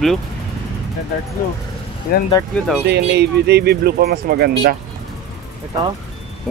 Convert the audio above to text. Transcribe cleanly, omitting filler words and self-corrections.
Blue? Yung dark blue. Yung dark blue daw. Hindi, navy blue pa mas maganda. Ito?